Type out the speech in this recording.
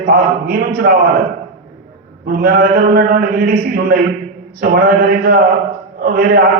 కాదు, మీ నుంచి రావాలి. ఇప్పుడు మన దగ్గర ఉన్నటువంటి వీడీసీలు ఉన్నాయి. సో మన దగ్గర ఇంకా వేరే.